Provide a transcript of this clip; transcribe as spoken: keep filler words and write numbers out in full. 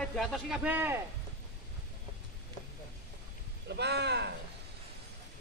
Di atas iki kabeh. Lepas.